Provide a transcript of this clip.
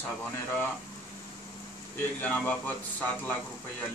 भनेर एकजना बापत 7 लाख रुपैयाँ।